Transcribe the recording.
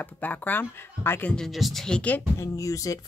Background, I can then just take it and use it.